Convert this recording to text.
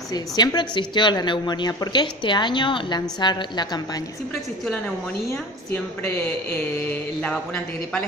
Sí, siempre existió la neumonía. ¿Por qué este año lanzar la campaña? Siempre existió la neumonía, siempre la vacuna antigripal.